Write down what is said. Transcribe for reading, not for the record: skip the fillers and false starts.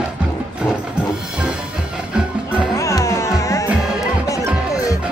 All right. Y'all better do it.